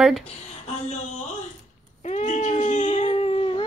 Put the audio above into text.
Hello? Did you hear?